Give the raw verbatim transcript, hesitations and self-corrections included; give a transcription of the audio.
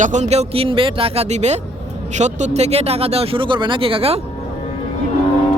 যখন কেউ কিনবে, টাকা দিবে, সত্তর থেকে টাকা দেওয়া শুরু করবে নাকি কাকা?